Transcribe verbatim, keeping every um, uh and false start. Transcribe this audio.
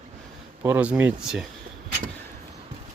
По розмітці.